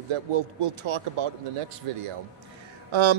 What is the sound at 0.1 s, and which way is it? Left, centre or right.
Speech, right.